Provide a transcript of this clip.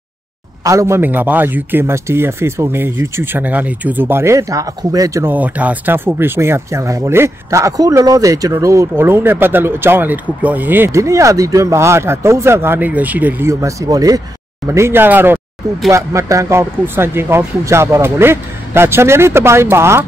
အားလုံးပဲမင်္ဂလာပါ။ UK Match Day ရဲ့ Facebook နဲ့ YouTube Channel ကနေကြိုဆိုပါရစေ။ဒါအခုပဲကျွန်တော်ဒါ Stamford Bridge ကွင်းကပြန်လာတာပေါ့လေ။ဒါအခုလောလောဆယ်ကျွန်တော်တို့ဘောလုံးနဲ့ပတ်သက်လို့အကြောင်းအရာလေးတစ်ခုပြောရင်ဒီနေ့ရာသီအတွင်းမှာဒါ35နှစ်ရွယ်ရှိတဲ့ Leo Messi ပေါ့လေ။မနေ့ညကတော့သူ့အတွက်မှတ်တမ်းကောင်းတစ်ခုစံချိန်ကောင်းတစ်ခုရသွားတာပေါ့လေ။ဒါ Champions League တပိုင်းမှာ